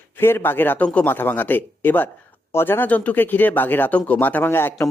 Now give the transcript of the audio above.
ফের বাঘের আতঙ্ক মাথাভাঙাতে। এবার অজানা জন্তুকে ঘিরে বাঘের আতঙ্ক মাথাভাঙা ১ নম্বর।